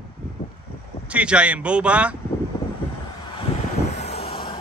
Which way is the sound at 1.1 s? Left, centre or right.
Centre.